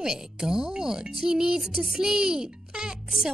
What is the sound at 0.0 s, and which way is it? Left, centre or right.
Speech, right.